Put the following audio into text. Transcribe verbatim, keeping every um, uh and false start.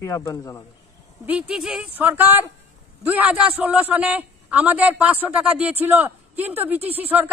কি আহ্বান জানাবেন? বিটিসি সরকার দুই হাজার ষোলো সনে আমাদের পাঁচশো টাকা দিয়েছিল, কিন্তু বিটিসি সরকার।